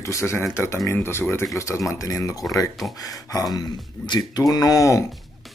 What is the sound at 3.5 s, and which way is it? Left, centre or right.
Speech, left.